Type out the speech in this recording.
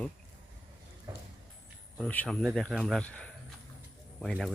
ওর সামনে দেখলে আমরা ময়নাগুড়ি।